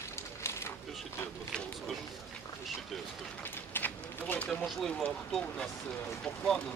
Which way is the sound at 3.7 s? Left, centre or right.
Left.